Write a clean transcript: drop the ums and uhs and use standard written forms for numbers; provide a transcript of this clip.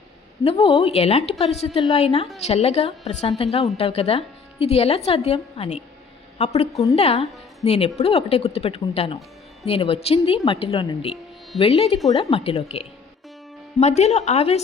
నువ్వు ఎలాంటి పరిస్థితుల్లో అయినా చల్లగా ప్రశాంతంగా ఉంటావు కదా, ఇది ఎలా సాధ్యం అని. అప్పుడు కుండ, నేనెప్పుడూ ఒకటే గుర్తుపెట్టుకుంటాను, నేను వచ్చింది మట్టిలో నుండి, వెళ్ళేది కూడా మట్టిలోకే. మధ్యలో ఆవేశం.